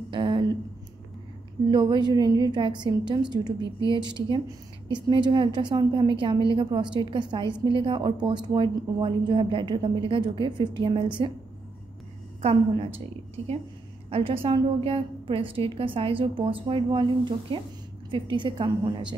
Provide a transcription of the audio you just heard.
Lower urinary tract symptoms due to BPH, ठीक है। इसमें जो है अल्ट्रासाउंड पे हमें क्या मिलेगा, प्रोस्टेट का साइज़ मिलेगा और post void volume जो है ब्लैडर का मिलेगा जो कि 50 ml से कम होना चाहिए, ठीक है। अल्ट्रासाउंड हो गया, प्रोस्टेट का साइज़ और post void volume जो कि 50 से कम होना चाहिए।